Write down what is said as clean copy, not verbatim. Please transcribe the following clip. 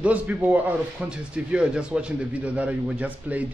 Those people were out of context. If you're just watching the video that you were just played.